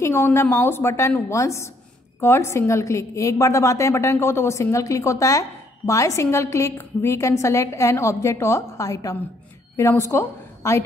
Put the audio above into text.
On the mouse button once called single click. एक बार दबाते हैं बटन को तो वो सिंगल क्लिक होता है। By single click we can select an object or item. फिर हम उसको आइटम।